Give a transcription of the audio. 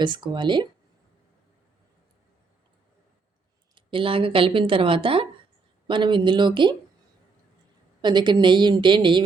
వేసుకోవాలి. ఇలాగ కలిపిన తర్వాత మనం ఇందులోకి మన దగ్గర నెయ్యి ఉంటే నెయ్యి.